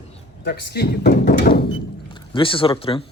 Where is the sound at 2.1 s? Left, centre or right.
Centre.